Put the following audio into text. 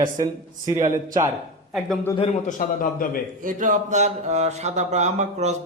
আসছেন সিরিয়ালের 4, একদম দুধের মতো সাদা ধবধবে। এটা আপনার সাদা ব্রাহ্মা ক্রস।